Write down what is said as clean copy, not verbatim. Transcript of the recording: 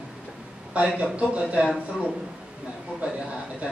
ไปกับทุกอาจารย์สรุปนะพูดไปเดี๋ยวหาอาจารย์